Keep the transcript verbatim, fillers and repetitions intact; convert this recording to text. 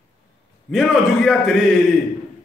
Niĩ no njuge atĩrĩrĩ.